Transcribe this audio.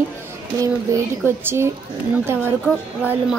మేము బయటికి వచ్చి ఇంతవరకు వాళ్ళు.